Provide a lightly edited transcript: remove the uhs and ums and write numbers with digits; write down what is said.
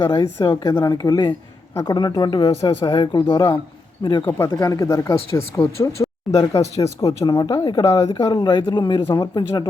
రైతు సేవా కేంద్రానికి వెళ్ళి అక్కడ ఉన్నటువంటి వ్యవసాయ సహాయకుల ద్వారా మీరు యొక్క పథకానికి దరఖాస్తు చేసుకోవచ్చు అనమాట. ఇక్కడ అధికారులు రైతులు మీరు సమర్పించినటువంటి.